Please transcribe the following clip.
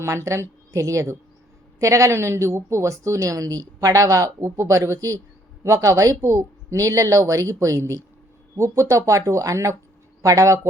మంత్రం తెలియదు. తిరగల నుండి ఉప్పు వస్తూనే ఉంది. పడవ ఉప్పు బరువుకి ఒకవైపు నీళ్లలో ఒరిగిపోయింది. ఉప్పుతో పాటు అన్న పడవ.